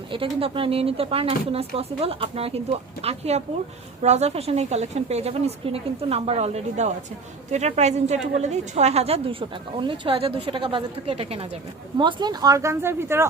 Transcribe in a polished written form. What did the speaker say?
এটা কিন্তু আপনারা নিয়ে নিতে পারেন as soon as possible. আপনারা কিন্তু আখিয়াপুর রজা ফ্যাশন এই কালেকশন পেয়ে যাবেন। স্ক্রিনে কিন্তু নাম্বার অলরেডি দেওয়া আছে। তো এটার প্রাইসিংটা একটু বলে দিই, 6200 টাকা। অনলি 6200 টাকা বাজেট থেকে এটা কেনা যাবে। মসলিন অর্গানজার ভিতরে।